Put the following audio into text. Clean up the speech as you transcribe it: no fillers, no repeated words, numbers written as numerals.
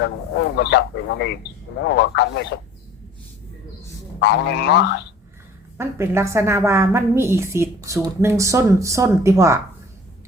โอ้มาจับเป็นตรงนี้เนาะว่ากันไว้สัก หางหนึ่งเนาะ มันเป็นลักษณะว่ามันมีอีกสูตรหนึ่งส้นส้นติพ่อ